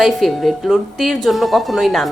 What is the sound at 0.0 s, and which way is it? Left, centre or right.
A woman's voice, centre.